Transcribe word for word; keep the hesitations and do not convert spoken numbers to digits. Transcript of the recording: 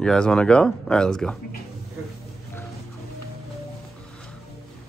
You guys wanna go? All right, let's go.